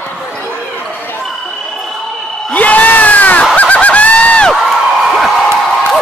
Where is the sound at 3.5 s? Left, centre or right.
Left.